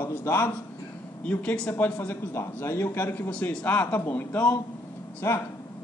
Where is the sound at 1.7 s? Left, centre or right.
Left.